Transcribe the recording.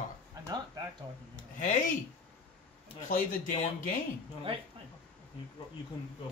I'm not back talking you. Hey! Play the damn game. All right, fine. You can go.